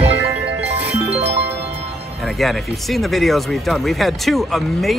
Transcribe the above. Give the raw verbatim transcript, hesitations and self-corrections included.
And again, if you've seen the videos we've done, we've had two amazing